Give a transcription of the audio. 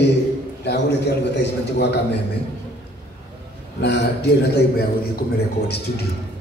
Ndagũrĩte advertisement gwa Kameme na ndiarĩ na time ya gũthiĩ kũmĩrecord studio.